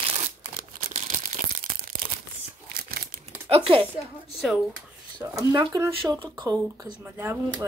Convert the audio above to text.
Okay, so I'm not gonna show the code because my dad won't let.